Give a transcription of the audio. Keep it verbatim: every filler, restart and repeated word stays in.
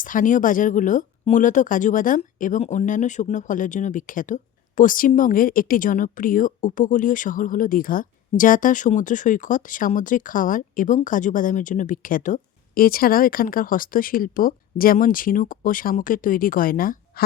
স্থানীয় বাজারগুলো মূলত কাজু বাদাম এবং অন্যান্য শুকনো ফলের জন্য বিখ্যাত। পশ্চিমবঙ্গের একটি জনপ্রিয় উপকূলীয় শহর হলো দীঘা, যা তার সমুদ্র সৈকত, সামুদ্রিক খাবার এবং কাজু বাদামের জন্য বিখ্যাত। এছাড়াও এখানকার হস্তশিল্প, যেমন ঝিনুক ও শামুকের তৈরি গয়না।